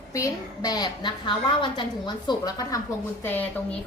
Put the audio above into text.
ปริ้นแบบนะคะว่าวันจันทร์ถึงวันศุกร์แล้วก็ทำพวงกุญแจตรงนี้